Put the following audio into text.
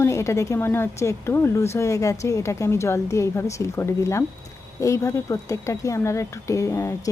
এটা দেখে মনে হচ্ছে একটু লুজ হয়ে গেছে, এটাকে আমি জল দিয়ে এইভাবে সিল করে দিলাম। এইভাবে প্রত্যেকটাকে আপনারা একটু।